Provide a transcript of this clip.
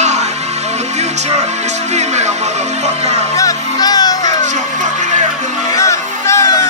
The future is female, motherfucker. Yes, sir. Get your fucking air. Yes, sir.